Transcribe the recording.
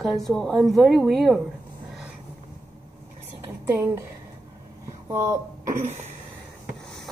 Because, well, I'm very weird. Second thing, well,